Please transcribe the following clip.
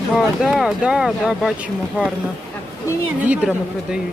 А, да, бачимо, гарно. Відрами продають.